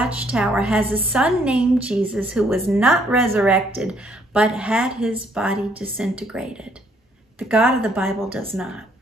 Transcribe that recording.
Watchtower has a son named Jesus who was not resurrected, but had his body disintegrated. The God of the Bible does not.